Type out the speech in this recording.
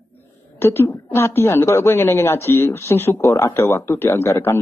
Jadi latihan, kalau kowe ngene ngaji, sing syukur ada waktu dianggarkan.